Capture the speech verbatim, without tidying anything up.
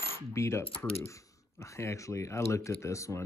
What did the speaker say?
Beat up proof. I actually, I looked at this one.